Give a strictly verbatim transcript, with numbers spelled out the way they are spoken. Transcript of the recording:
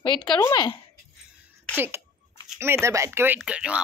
Wait करूँ मैं? ठीक, मैं इधर बैठ के वेट कर रही हूँ।